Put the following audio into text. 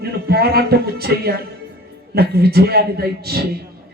నేను పోరాటము చెయ్యాలి, నాకు విజయాన్ని దయచేయి.